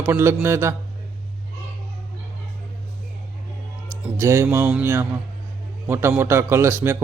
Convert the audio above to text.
પણ લગ્ન હતા. જય મા ઉમિયામાં મોટા મોટા કલશ.